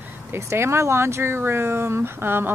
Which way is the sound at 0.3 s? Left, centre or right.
Right.